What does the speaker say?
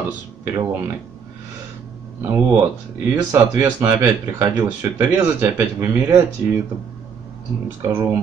Переломный. Вот. И, соответственно, опять приходилось все это резать, опять вымерять. И это, скажу вам,